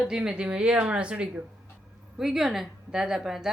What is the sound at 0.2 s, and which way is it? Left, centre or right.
Speech, centre.